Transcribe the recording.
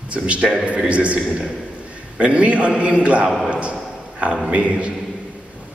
Zum Sterben für unsere Sünden. Wenn wir an ihn glauben, haben wir